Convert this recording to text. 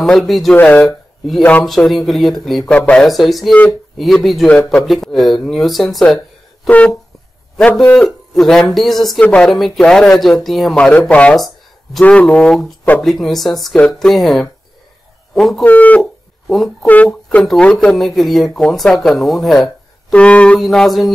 अमल भी जो है ये आम शहरियों के लिए तकलीफ का बायस है, इसलिए ये भी जो है पब्लिक न्यूसेंस है। तो अब रेमडीज इसके बारे में क्या रह जाती हैं हमारे पास? जो लोग पब्लिक न्यूसेंस करते हैं उनको कंट्रोल करने के लिए कौन सा कानून है? तो नाज़रीन।